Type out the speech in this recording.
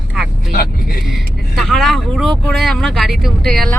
থাকবেই। তাড়াহুড়ো করে আমরা গাড়িতে উঠে গেলাম।